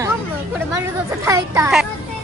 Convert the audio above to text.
ママ、これ丸ごと買いたい。